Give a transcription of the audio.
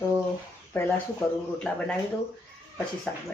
તો પહેલાં શું કરું, રોટલા બનાવી દઉં, પછી શાક.